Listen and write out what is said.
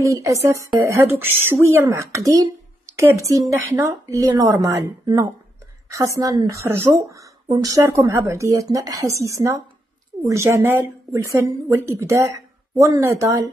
للأسف هادوك شوية المعقدين كابتين حنا اللي normal. Non، خاصنا نخرجوا ونشاركوا مع بعضياتنا احاسيسنا والجمال والفن والإبداع والنضال.